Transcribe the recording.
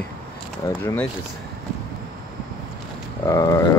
Genesis.